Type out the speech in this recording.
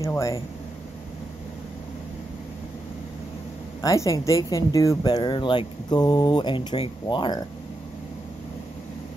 Away. I think they can do better, like go and drink water.